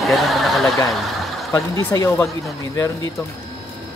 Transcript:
Ganun na nakalagay. Pag hindi sa'yo, wag inumin. Meron ditong